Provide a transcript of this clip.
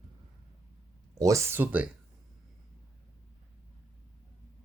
Ось сюди.